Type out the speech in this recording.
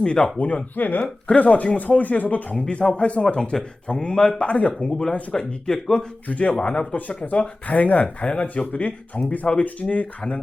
5년 후에는. 그래서 지금 서울시에서도 정비사업 활성화 정책 정말 빠르게 공급을 할 수가 있게끔 규제 완화부터 시작해서 다양한 지역들이 정비사업의 추진이 가능.